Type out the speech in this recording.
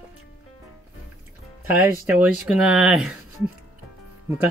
大して美味しくない。昔。